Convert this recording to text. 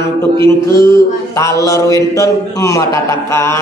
Antuk ingka taler wénten matatakan.